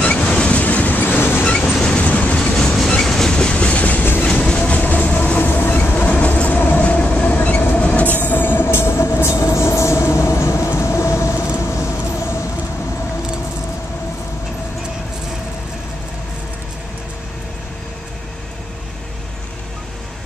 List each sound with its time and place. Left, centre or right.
0.0 s train: left
1.4 s train: left
2.6 s train: centre
3.3 s train: left
4.0 s train: left
4.3 s train: centre
8.1 s train: left
11.7 s vehicle: left